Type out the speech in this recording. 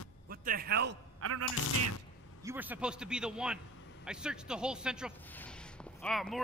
What the hell? I don't understand. You were supposed to be the one. I searched the whole central... Oh, more.